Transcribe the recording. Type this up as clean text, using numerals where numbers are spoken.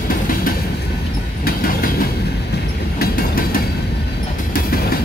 (no speech)